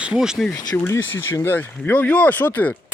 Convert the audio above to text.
Слушний, чи в лісі, чи де. Йо-йо, що ти?